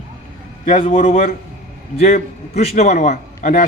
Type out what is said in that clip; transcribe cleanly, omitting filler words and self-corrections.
त्याचबरोबर जे कृष्ण बनवा आणि.